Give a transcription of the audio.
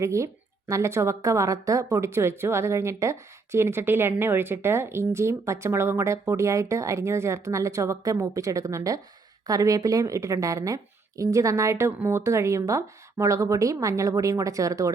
കഴുകി നല്ല ചുവക്ക വറുത്ത് പൊടിച്ച് വെച്ചു. അത് കഴിഞ്ഞിട്ട് ചീനച്ചട്ടിയിൽ എണ്ണ ഒഴിച്ചിട്ട് ഇഞ്ചിയും പച്ചമുളകും കൂടെ പൊടിയായിട്ട് അരിഞ്ഞത് ചേർത്ത് നല്ല ചുവക്കെ മൂപ്പിച്ചെടുക്കുന്നുണ്ട്. കറിവേപ്പിലയും ഇട്ടിട്ടുണ്ടായിരുന്നേ. ഇഞ്ചി നന്നായിട്ട് മൂത്ത് കഴിയുമ്പം മുളക് പൊടിയും മഞ്ഞൾ പൊടിയും കൂടെ ചേർത്ത് കൊടുത്തു.